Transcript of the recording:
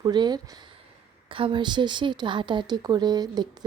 দুপুরের খাবার শেষে একটু হাঁটাহাঁটি করে দেখতে।